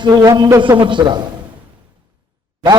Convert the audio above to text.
100 సంవత్సరాలు.